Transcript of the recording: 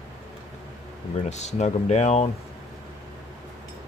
We're going to snug them down.